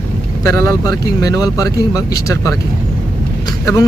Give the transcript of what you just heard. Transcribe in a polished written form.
Parallel parking, manual parking এবং star parking. এবং